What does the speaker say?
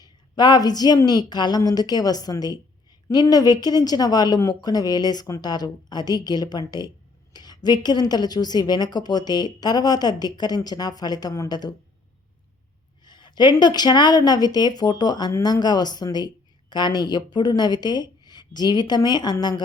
ఆ విజయం నీ కళ్ళ ముందుకే వస్తుంది. నిన్ను వెక్కిరించిన వాళ్ళు ముక్కున వేలేసుకుంటారు. అది గెలుపంటే. వెక్కిరింతలు చూసి వెనక్కపోతే తర్వాత ధిక్కరించిన ఫలితం ఉండదు. 2 క్షణాలు నవ్వితే ఫోటో అందంగా వస్తుంది. కానీ ఎప్పుడు నవ్వితే జీవితమే అందంగా.